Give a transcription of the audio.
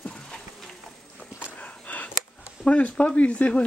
What is puppies doing?